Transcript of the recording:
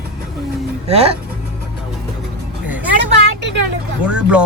Full.